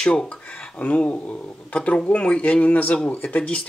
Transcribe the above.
Ну, по-другому я не назову. Это действительно.